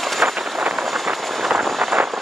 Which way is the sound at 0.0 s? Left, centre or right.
Centre.